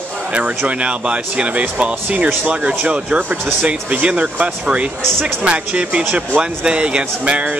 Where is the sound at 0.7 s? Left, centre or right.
Right.